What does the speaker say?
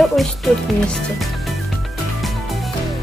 Ось тут місце.